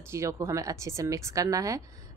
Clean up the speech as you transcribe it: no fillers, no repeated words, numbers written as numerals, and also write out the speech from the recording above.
चीज़ों को हमें अच्छे से मिक्स करना है।